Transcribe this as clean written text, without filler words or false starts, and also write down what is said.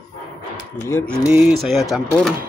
Kemudian ini saya campur.